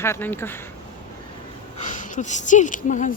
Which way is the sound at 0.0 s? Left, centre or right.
Centre.